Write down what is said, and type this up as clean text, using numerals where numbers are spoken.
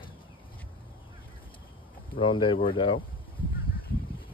Ronde Bordeaux.